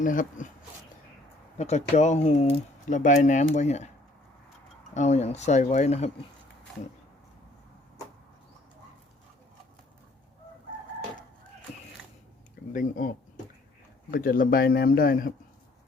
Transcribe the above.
นะครับ แล้วก็เจาะหูระบายน้ำไว้เนี่ย เอาอย่างใส่ไว้นะครับ ดึงออก ก็จะระบายน้ำได้นะครับ